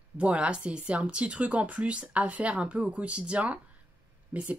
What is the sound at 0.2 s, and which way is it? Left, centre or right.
Speech, centre.